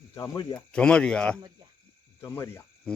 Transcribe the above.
ઝમરિયા. ઝમરિયા. ઝમરિયા.